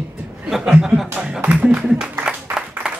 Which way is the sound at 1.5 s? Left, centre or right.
Right.